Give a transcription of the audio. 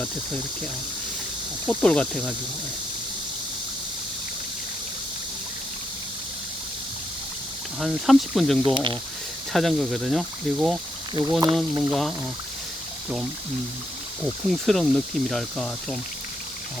같아서 이렇게 꽃돌 같아 가지고 한 30분 정도 찾은 거거든요. 그리고 요거는 뭔가 좀 고풍스러운 느낌이랄까, 좀.